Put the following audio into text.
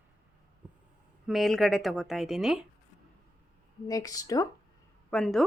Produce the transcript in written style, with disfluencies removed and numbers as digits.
ಮೇಲ್ಗಡೆ ತಗೋತಾ ಇದ್ದೀನಿ. ನೆಕ್ಸ್ಟು ಒಂದು.